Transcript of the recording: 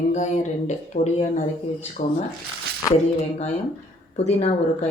வெங்காயம் 2 பொடியாக நறுக்கி வச்சுக்கோங்க, பெரிய வெங்காயம். புதினா ஒரு கை.